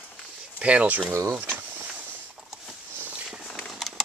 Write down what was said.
Panels removed.